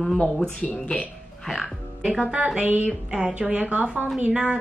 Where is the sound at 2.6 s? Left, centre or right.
Right.